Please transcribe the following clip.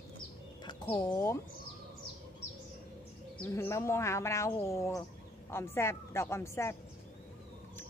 ผักโขม มะม่วงหาวมะนาวโห อ่อมแซบดอกอ่อมแซบ